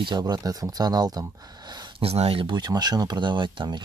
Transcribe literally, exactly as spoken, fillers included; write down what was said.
Обратно этот функционал, там, не знаю, или будете машину продавать, там, или.